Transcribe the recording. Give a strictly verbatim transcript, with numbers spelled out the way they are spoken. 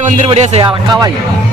मंदिर बढ़िया से यार रखा भाई।